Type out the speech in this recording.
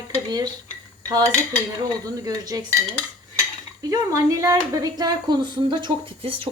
Harika bir taze peynir olduğunu göreceksiniz. Biliyorum anneler bebekler konusunda çok titiz, çok.